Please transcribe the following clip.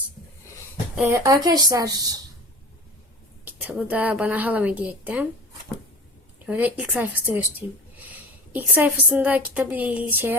Arkadaşlar, kitabı da bana halam hediye etti. Şöyle ilk sayfasını göstereyim. İlk sayfasında kitapla ilgili şeyler.